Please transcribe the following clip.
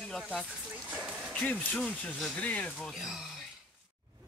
Bilo tako. Čim sunce zagrije, gotovo.